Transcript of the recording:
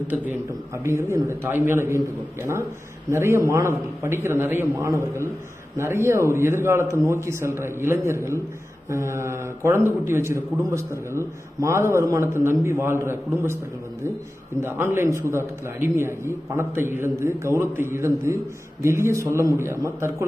நிறுத்த வேண்டும் அப்படிங்கிறது என்னுடைய தாய்மையான வேண்டுகோள். ஏன்னா நிறைய மாணவர்கள், படிக்கிற நிறைய மாணவர்கள், நிறைய ஒரு எதிர்காலத்தை நோக்கி செல்ற இளைஞர்கள், குழந்தை குட்டி வச்சுக்கிற குடும்பஸ்தர்கள், மாத வருமானத்தை நம்பி வாழ்கிற குடும்பஸ்தர்கள் வந்து இந்த ஆன்லைன் சூதாட்டத்தில் அடிமையாகி பணத்தை இழந்து, கௌரவத்தை இழந்து, வெளியே சொல்ல முடியாமல் தற்கொலை.